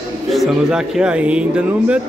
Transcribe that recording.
Estamos aqui ainda no metrô.